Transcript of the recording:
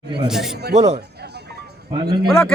બોલો. બોલો.